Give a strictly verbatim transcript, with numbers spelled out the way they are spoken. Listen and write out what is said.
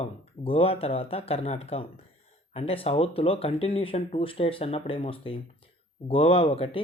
ఉంది. గోవా తర్వాత కర్ణాటక ఉంది. అంటే సౌత్లో continuation two states అన్నప్పుడు ఏమొస్తాయి? గోవా ఒకటి.